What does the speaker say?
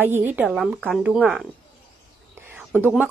Bayi dalam kandungan. Untuk